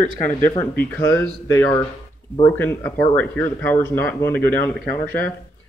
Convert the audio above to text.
It's kind of different because they are broken apart right here. The power's not going to go down to the countershaft.